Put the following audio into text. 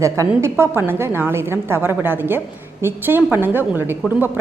இதை கண்டிப்பாக பண்ணுங்கள். நாளை தினம் தவற விடாதீங்க. நிச்சயம் பண்ணுங்கள். உங்களுடைய குடும்ப